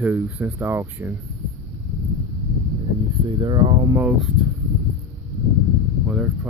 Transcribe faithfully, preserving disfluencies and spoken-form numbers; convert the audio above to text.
Two since the auction. And you see they're almost, well, there's probably